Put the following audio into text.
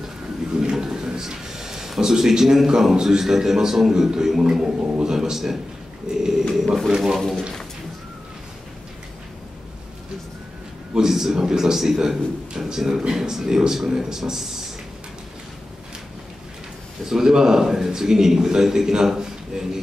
というふうに思ってございます。そして1年間を通じたテーマソングというものもございまして、これも後日発表させていただく形になると思いますので、よろしくお願いいたします。それでは次に具体的な